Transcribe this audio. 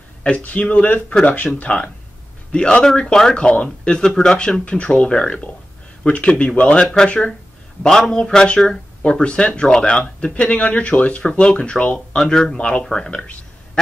as cumulative production time. The other required column is the production control variable, which could be wellhead pressure, bottomhole pressure, or percent drawdown, depending on your choice for flow control under model parameters.